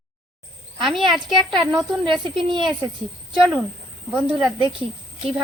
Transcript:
আমি আজকে একটা নতুন রেসিপি নিয়ে এসেছি, চলুন বন্ধুরা দেখি কিভাবে।